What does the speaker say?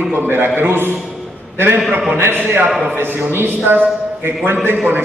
En Veracruz. Deben proponerse a profesionistas que cuenten con